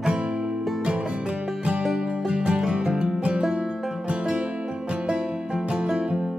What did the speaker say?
(no speech)